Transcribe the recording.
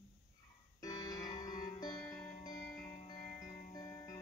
(no speech)